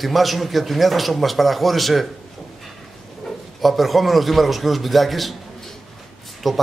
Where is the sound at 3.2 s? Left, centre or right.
Centre.